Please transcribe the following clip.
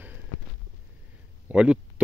Olha o